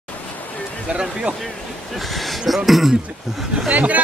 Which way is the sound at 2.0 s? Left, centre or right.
Centre.